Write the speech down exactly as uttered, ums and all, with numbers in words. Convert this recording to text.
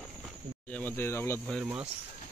আমাদের আওলাদ ভাইয়ের মাছ।